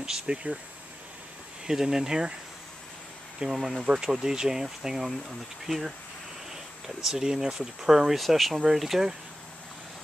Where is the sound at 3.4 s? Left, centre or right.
Centre.